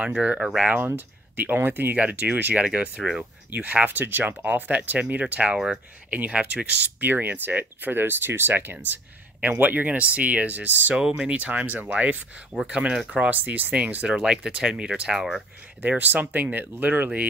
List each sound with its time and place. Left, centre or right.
0.7 s speech: right
2.0 s speech: right
2.6 s speech: right
7.1 s speech: right
8.8 s a sound: right
9.6 s speech: right
11.0 s speech: centre
11.3 s speech: right
12.6 s speech: centre
13.1 s speech: right
13.7 s speech: right
15.1 s speech: centre
15.8 s speech: right